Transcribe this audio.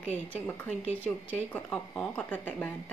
គេអញ្ចឹងបើឃើញគេជោគជ័យគាត់អបអរគាត់រឹតតែបាន។